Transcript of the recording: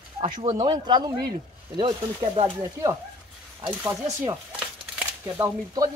A chuva não entrar no milho, entendeu? Ele estando quebradinho aqui, ó. Aí ele fazia assim, ó. Quebrava o milho todo.